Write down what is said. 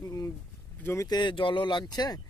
জমিতে জলও লাগছে।